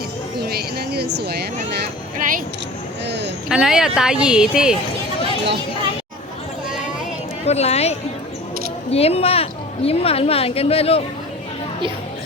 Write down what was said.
ดูไหมนั่นยืนสวยอะคะนะ อะไร เออ อันนั้นอย่าตาหยีสิ กดไลค์ ยิ้มว่า ยิ้มหวานหวานๆกันด้วยลูก